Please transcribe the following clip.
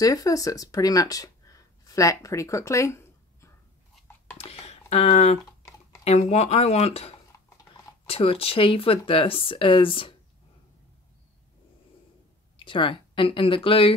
Surface, it's pretty much flat pretty quickly. And what I want to achieve with this is, sorry, and the glue.